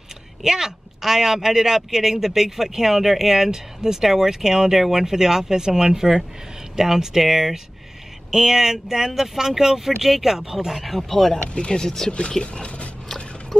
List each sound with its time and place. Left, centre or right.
0.4 s speech: centre
10.7 s speech: centre
11.0 s speech: centre
11.5 s speech: left
12.6 s a sound: left